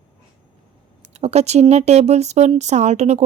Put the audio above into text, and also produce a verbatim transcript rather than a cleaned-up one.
ఒక చిన్న table spoon సాల్ట్ను.